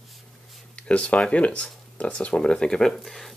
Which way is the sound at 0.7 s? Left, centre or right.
Centre.